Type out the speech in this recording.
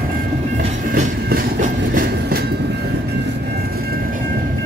(no speech)